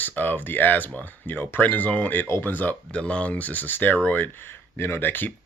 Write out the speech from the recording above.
Of the asthma. You know, prednisone, it opens up the lungs. It's a steroid, you know, that keep